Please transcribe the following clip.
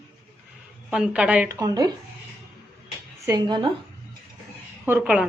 ಒಂದು ಕಡಾಯಿ ಇಟ್ಕೊಂಡು ಶೇಂಗಾನ ಹುರ್ಕೊಳ್ಳೋಣ.